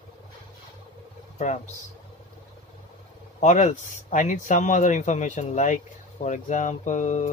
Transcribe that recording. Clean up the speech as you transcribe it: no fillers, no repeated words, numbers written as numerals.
Params. Or else I need some other information, like for example,